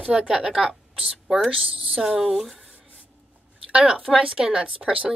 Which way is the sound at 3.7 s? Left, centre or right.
Right.